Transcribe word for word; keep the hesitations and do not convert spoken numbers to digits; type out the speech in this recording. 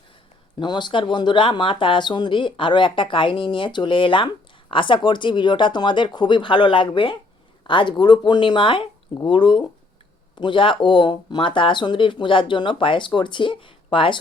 নমস্কার বন্ধুরা, মা তারাসুন্দরী আরও একটা কাহিনী নিয়ে চলে এলাম। আশা করছি ভিডিওটা তোমাদের খুবই ভালো লাগবে। আজ গুরু পূর্ণিমায় গুরু পূজা ও মা তারাসুন্দরীর পূজার জন্য পায়েস করছি। পায়েস।